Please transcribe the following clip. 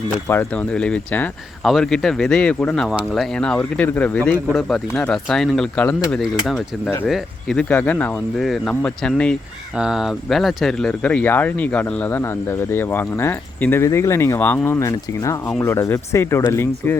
இந்த பழத்தை வந்து விளைவிச்சேன். அவர்கிட்ட விதையை கூட நான் வாங்கலை. ஏன்னா அவர்கிட்ட இருக்கிற விதை கூட பார்த்திங்கன்னா ரசாயனங்கள் கலந்த விதைகள் தான் வச்சுருந்தாரு. இதுக்காக நான் வந்து நம்ம சென்னை வேளச்சேரியில் இருக்கிற யாழினி கார்டனில் தான் நான் இந்த விதையை வாங்கினேன். இந்த விதைகளை நீங்கள் வாங்கணும்னு நினச்சிங்கன்னா அவங்களோட வெப்சைட்டோட லிங்க்கு